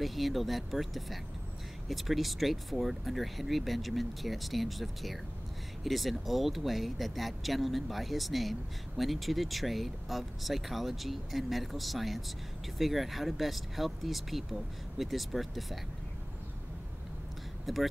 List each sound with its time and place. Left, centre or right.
0.0 s speech: centre
17.7 s speech: centre